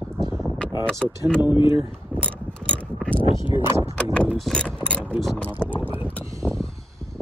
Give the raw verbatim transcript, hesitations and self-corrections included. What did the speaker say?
Uh, so ten millimeter right here, these are pretty loose. I've loosened them up a little bit.